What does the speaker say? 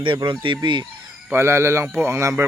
Lebron TV. Paalala lang po ang number.